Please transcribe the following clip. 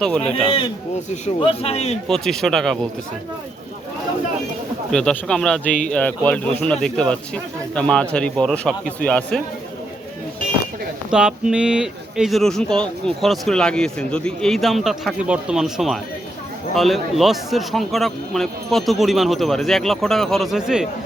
কত বললে এটা? 2500 টাকা বলতেছে। প্রিয় দর্শক, আমরা যেই কোয়ালিটি রসুনটা দেখতে পাচ্ছি, এটা মাঝারি বড় সব কিছুই আছে। তো আপনি এই যে রসুন খরচ করে লাগিয়েছেন, যদি এই দামটা থাকে বর্তমান সময়, তাহলে লসের সংখ্যাটা মানে কত পরিমাণ হতে পারে? যে 1 লক্ষ টাকা খরচ হয়েছে।